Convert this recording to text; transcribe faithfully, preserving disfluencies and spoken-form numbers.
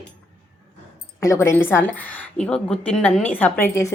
ఇది ఒక రెండు సార్లు ఇగో గుత్తిని అన్నీ సపరేట్ చేసి.